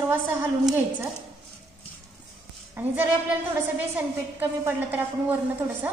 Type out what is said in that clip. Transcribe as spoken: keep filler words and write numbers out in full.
सर्व असं हलवून घ्यायचं आणि जर आपल्याला थोडंसं बेसन पीठ कमी पडलं तर आपण वरनं थोडंसं.